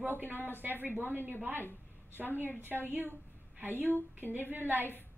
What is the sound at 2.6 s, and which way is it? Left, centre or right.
A woman's voice, right.